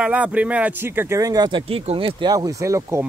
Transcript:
La primera chica que venga hasta aquí con este ajo y se lo coma.